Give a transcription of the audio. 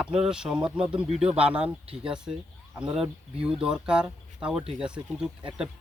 আপনারা সংবাদ মাধ্যম ভিডিও বানান ঠিক আছে, আপনারা ভিউ দরকার তাও ঠিক আছে, কিন্তু একটা